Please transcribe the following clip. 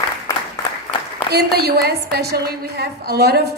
In the US especially, we have a lot of